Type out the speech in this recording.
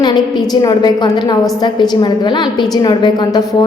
ನನಗೆ PG ನೋಡಬೇಕು ಅಂದರೆ, ನಾವು ಹೊಸ್ದಾಗಿ PG ಮಾಡಿದ್ವಲ್ಲ, ಅಲ್ಲಿ PG ನೋಡಬೇಕು ಅಂತ ಫೋನ್.